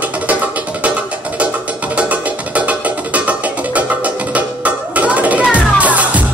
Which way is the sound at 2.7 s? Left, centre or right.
Centre.